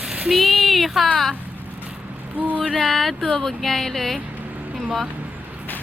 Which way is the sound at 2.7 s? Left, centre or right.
Centre.